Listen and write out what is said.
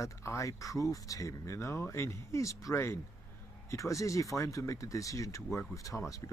I proved him, you know, in his brain. It was easy for him to make the decision to work with Thomas because